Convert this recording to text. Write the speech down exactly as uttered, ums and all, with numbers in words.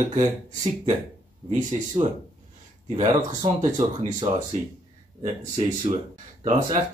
Siekte. Wie sê so? Die Wêreldgesondheidsorganisasie eh, sê so. Daar is egter